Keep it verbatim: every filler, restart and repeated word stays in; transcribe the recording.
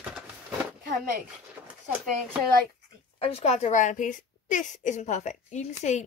can make something. So like, I just grabbed a random piece. This isn't perfect. You can see.